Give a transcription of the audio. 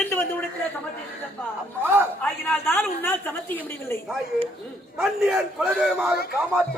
வந்து உனக்கு சமர்ப்பித்தப்பா. அம்மா. ஆகினால் தான் உன்னால் சமர்ப்பிக்க முடியவில்லை. தாயே, மன்னியன் குலதெய்வமாக காமாட்சி.